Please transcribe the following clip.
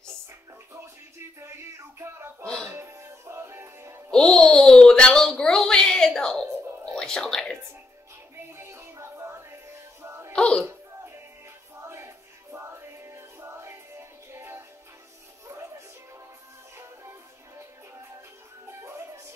Oh, that little grooving! Oh, my shoulders. Oh.